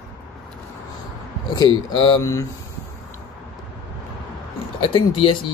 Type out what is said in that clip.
Okay, I think DSE